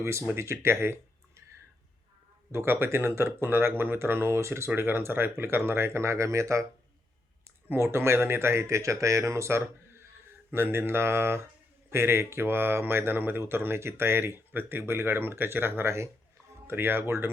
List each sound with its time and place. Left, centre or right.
0.0 s speech: right
2.5 s speech: right
7.8 s speech: right
8.6 s speech: right